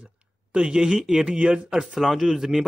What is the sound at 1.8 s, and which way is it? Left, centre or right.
Speech, centre.